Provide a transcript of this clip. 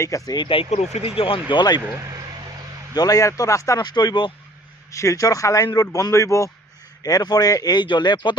Dijk আছে, এই ডাইকের উপরে দিয়ে যখন জল আইব, জল আইয়ার তো রাস্তা নষ্ট হইব, শিলচর খালাইন রোড বন্ধ হইব। এরপরে এই জলে।